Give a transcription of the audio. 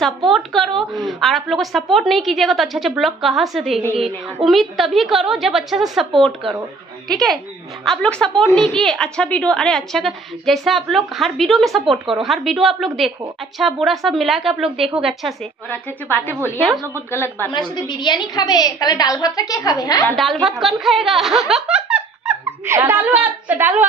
Support करो। और आप लोगों को सपोर्ट नहीं कीजिएगा तो अच्छे अच्छे ब्लॉग कहाँ से देंगे। उम्मीद तभी करो जब अच्छा से सपोर्ट करो, ठीक है। आप लोग सपोर्ट नहीं किए अच्छा वीडियो, अरे अच्छा का जैसा आप लोग हर वीडियो में सपोर्ट करो, हर वीडियो आप लोग देखो, अच्छा बुरा सब मिला के आप लोग देखोगे अच्छा से। और अच्छे अच्छे बातें बोलिए, आप लोग बहुत गलत बात। তোমরা শুধু বিরিয়ানি খাবে, তাহলে ডাল ভাতটা কে খাবে? হ্যাঁ, डाल भात कौन खाएगा? दाल भात।